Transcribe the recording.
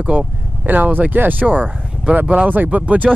And I was like, yeah, sure. But I was like, but just